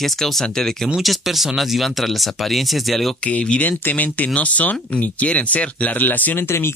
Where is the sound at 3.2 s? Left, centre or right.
Left.